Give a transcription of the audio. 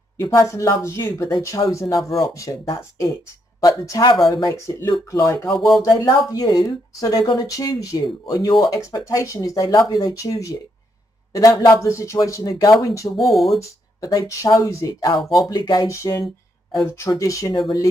Your person loves you, but they chose another option. That's it. But the tarot makes it look like, oh, well, they love you, so they're going to choose you. And your expectation is they love you, they choose you. They don't love the situation they're going towards, but they chose it out of obligation, of tradition, of religion.